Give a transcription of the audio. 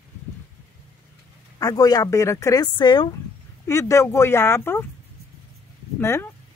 A goiabeira cresceu e deu goiaba, né?